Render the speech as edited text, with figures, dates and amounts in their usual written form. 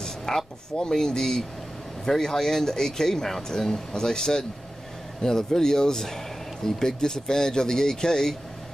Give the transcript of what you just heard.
Outperforming the very high-end AK mount. And as I said in other videos, the big disadvantage of the AK